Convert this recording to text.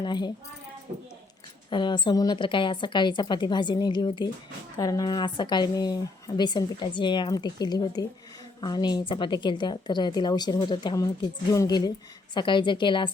आहे. तर समून तर काय आज सकाळी चपाती भाजी नेली होती, कारण आज सकाळी मी बेसन पिठाची आमटी केली होती आणि चपात्या केल्या, तर तिला उशीर होतो, त्यामुळे तीच घेऊन गेली. सकाळी जर केला.